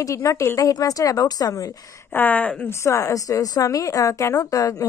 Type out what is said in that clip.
Did not tell the headmaster about Samuel? Swami কেন?